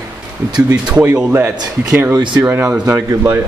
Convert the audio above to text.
Into the toilet. You can't really see right now, there's not a good light.